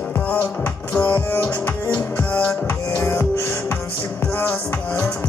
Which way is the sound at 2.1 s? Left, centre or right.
Left.